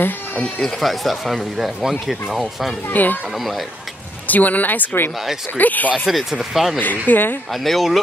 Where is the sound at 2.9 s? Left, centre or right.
Left.